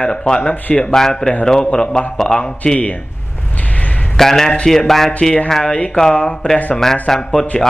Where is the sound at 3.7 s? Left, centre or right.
Left.